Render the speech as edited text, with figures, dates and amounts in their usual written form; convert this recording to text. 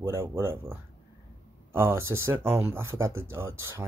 Whatever, whatever. I forgot the